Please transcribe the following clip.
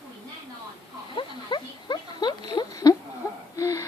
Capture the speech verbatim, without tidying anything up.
แน่นอนขอให้สมาชิกไม่ต้องกังวล